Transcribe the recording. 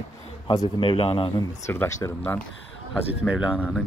Hazreti Mevlana'nın sırdaşlarından, Hazreti Mevlana'nın